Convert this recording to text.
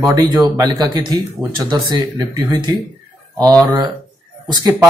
Body जो बालिका की थी वो चादर से लिपटी हुई थी और उसके पास।